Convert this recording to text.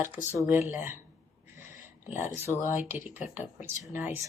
എല്ലാവർക്കും സുഖമല്ലേ? എല്ലാവരും സുഖമായിട്ടിരിക്കട്ടെ. പഠിച്ചവൻ ആയുസ്.